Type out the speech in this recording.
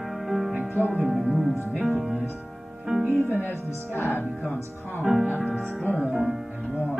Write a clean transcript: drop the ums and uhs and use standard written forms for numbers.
and clothing removes nakedness, even as the sky becomes calm after a storm and warm.